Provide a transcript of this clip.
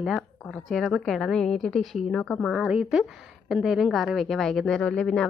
കുറച്ച് നേരം ഒന്ന് കിടന്ന് എണീറ്റിട്ട് ക്ഷീണമൊക്കെ മാറിയിട്ട് എന്തെങ്കിലും കറി വയ്ക്കാം. വൈകുന്നേരമല്ലേ പിന്നെ.